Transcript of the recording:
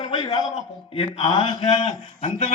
போய் வேலை பார்ப்போம். ஆக அந்த.